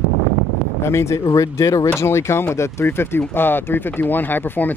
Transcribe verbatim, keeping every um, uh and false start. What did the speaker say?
That means it ori- did originally come with a three fifty, uh, three fifty-one high performance.